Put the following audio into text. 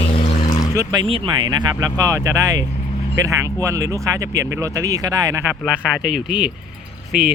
ชุดใบมีดใหม่นะครับ แล้วก็จะได้เป็นหางพวนหรือลูกค้าจะเปลี่ยนเป็นโรตารี่ก็ได้นะครับ ราคาจะอยู่ที่